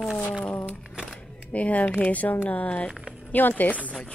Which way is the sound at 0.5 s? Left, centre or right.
Left.